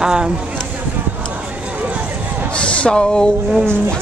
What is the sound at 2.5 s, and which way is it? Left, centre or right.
Speech, centre.